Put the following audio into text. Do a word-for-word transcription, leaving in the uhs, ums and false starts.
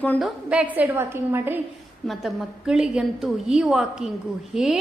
ಕೊಂಡು back side walking ಮಾಡಿರಿ. ಮತ್ತು ಮಕ್ಕಳಿಗಂತೂ ಈ ವಾಕಿಂಗು.